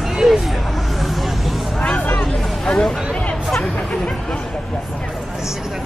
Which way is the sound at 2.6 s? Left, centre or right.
Centre.